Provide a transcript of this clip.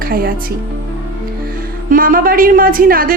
আছি। মামাবাড়ির মাঝি নাদের।